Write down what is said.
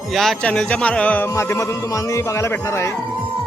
या चॅनलच्या माध्यमातून तुम्हाला बघायला भेटणार आहे.